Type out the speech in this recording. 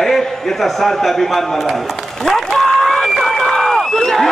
आहे, याचा सार्थ अभिमान मला आहे.